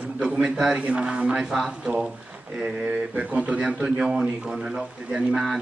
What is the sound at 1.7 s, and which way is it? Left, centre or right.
A man's voice, centre.